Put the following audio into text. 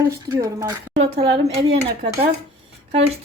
Karıştırıyorum arkadaşlar. Çikolatalarım eriyene kadar karıştırıyorum.